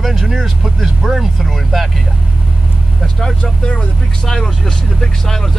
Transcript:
Engineers put this berm through in back of you. That starts up there with the big silos. You'll see the big silos.